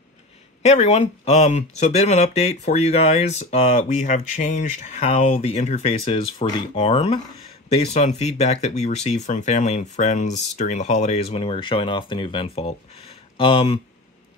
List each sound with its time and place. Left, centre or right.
0.6 s speech: left